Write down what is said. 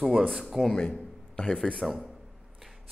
Comem na refeição.